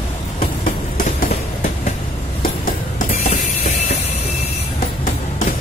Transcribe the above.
(no speech)